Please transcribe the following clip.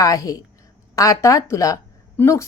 आहे. आता तुला नुकसान.